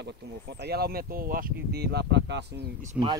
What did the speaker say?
Água tomou conta. Aí ela aumentou, acho que de lá pra cá, assim, espalha.